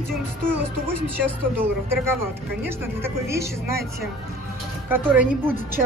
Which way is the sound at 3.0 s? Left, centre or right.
Centre.